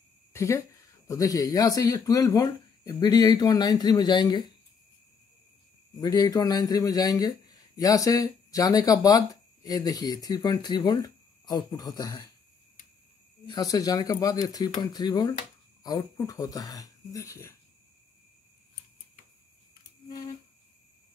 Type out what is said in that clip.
ठीक है। तो देखिए यहाँ से ये 12 वोल्ट BD8193 में जाएंगे, BD8193 में जाएंगे। यहाँ से जाने का बाद ये देखिए 3.3 वोल्ट आउटपुट होता है। यहाँ से जाने के बाद ये 3.3 वोल्ट आउटपुट होता है। देखिए।